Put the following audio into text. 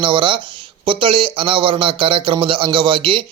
ಅವರ ಪುತ್ಥಳಿ ಅನಾವರಣ ಕಾರ್ಯಕ್ರಮದ ಅಂಗವಾಗಿ.